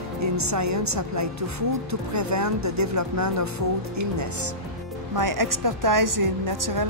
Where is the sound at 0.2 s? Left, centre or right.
Right.